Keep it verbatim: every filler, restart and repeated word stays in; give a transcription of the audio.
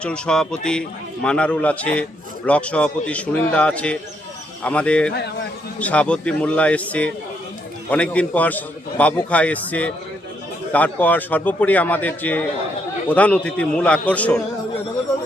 অঞ্চল সভাপতি মানারুল আছে, ব্লক সভাপতি সুনীলদা আছে, আমাদের শাহাবুদ্দিন মোল্লা এসছে, অনেকদিন পর বাবু খা এসছে। তারপর সর্বোপরি আমাদের যে প্রধান অতিথি, মূল আকর্ষণ।